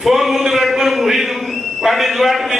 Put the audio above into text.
Phone ముందు పెట్టుకొని what is what.